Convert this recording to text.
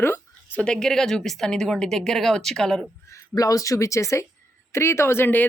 So దగ్గరగా చూపిస్తాను. ఇదిగోండి, దగ్గరగా వచ్చి కలరు. బ్లౌజ్ చూపించేసాయి. 3000.